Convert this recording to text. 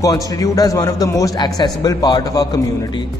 Constitute as one of the most accessible part of our community.